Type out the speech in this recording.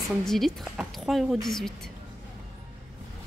70 litres à 3,18 €.